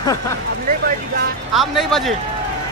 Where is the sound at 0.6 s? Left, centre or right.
Right.